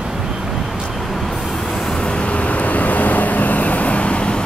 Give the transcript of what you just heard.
(no speech)